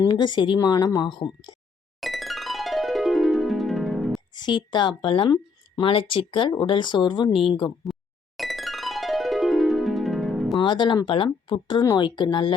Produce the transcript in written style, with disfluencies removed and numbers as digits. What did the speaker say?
நன்கு செரிமானமாகும். சீத்தாப்பழம் மலச்சிக்கல், உடல் சோர்வு நீங்கும். மாதுளம்பழம் புற்றுநோய்க்கு நல்லது.